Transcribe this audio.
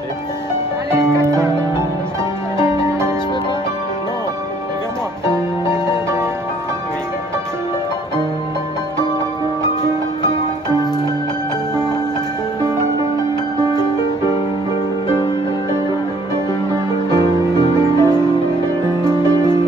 Je veux pas. Non, regarde-moi. Oui.